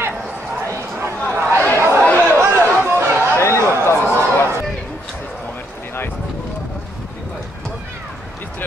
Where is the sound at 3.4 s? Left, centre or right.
Left.